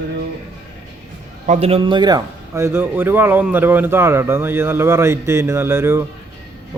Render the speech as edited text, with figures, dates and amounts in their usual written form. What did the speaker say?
ഒരു 11 ഗ്രാം, അതായത് ഒരു വള 1.5 പവന് താഴെ കേട്ടോ. നോക്കിയാൽ നല്ല വെറൈറ്റി ഉണ്ട്, നല്ലൊരു.